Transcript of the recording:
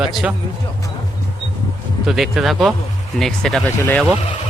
পাচ্ছ। তো দেখতে থাকো, নেক্সট সেট আপে চলে যাবো।